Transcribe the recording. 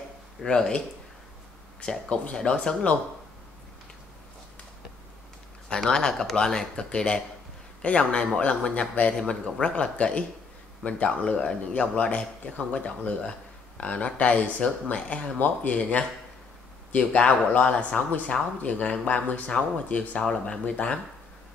RX cũng sẽ đối xứng luôn. Phải nói là cặp loa này cực kỳ đẹp. Cái dòng này mỗi lần mình nhập về thì mình cũng rất là kỹ, mình chọn lựa những dòng loa đẹp chứ không có chọn lựa nó trầy xước mẻ mốt gì nha. Chiều cao của loa là 66, chiều ngang 36 và chiều sâu là 38.